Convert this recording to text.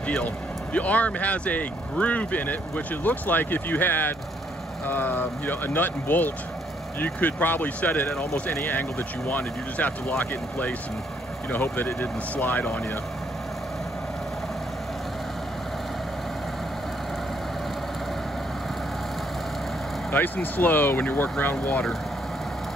Deal. The arm has a groove in it, which it looks like if you had a nut and bolt, you could probably set it at almost any angle that you wanted. You just have to lock it in place and, you know, hope that it didn't slide on you. Nice and slow when you're working around water.